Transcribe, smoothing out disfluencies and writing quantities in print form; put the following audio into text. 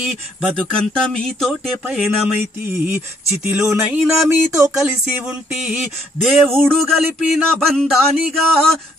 బతుకంతా మీతోటే పయనమైతి, చితిలోనైనా మీతో కలిసి ఉంటి, దేవుడు గలిపిన బంధానిగా.